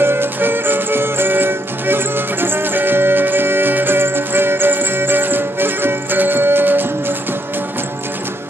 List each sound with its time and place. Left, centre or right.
0.0 s music: right